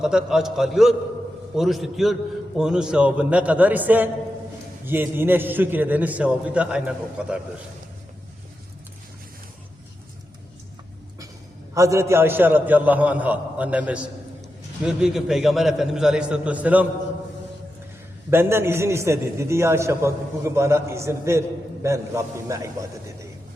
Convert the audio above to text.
Kadar aç kalıyor, oruç tutuyor. Onun sevabı ne kadar ise yediğine şükredenin sevabı da aynen o kadardır. Hazreti Ayşe radıyallahu anha annemiz diyor, bir gün Peygamber Efendimiz Aleyhisselatü Vesselam benden izin istedi. Dedi ya Ayşe bak bugün bana izin ver, ben Rabbime ibadet edeyim.